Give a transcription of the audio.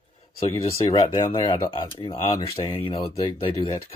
So you can just see right down there. I understand, you know, they do that to